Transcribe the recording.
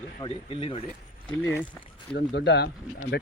ನೋಡಿ, ಇಲ್ಲಿ ನೋಡಿ, ಇಲ್ಲಿ ಇದೊಂದು ದೊಡ್ಡ ಬೆಟ್ಟ.